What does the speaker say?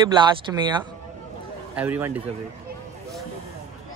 Blast me. Everyone deserve it.